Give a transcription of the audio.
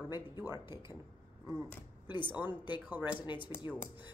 Or maybe you are taken. Please only take how resonates with you.